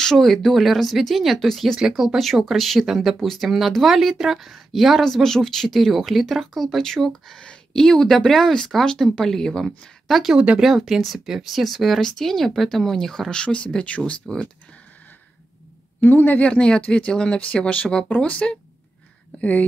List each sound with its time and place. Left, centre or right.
0.0 s speech: centre
1.8 s speech: centre
10.0 s speech: centre; by 14.1 s left
16.0 s speech: left
16.4 s speech: centre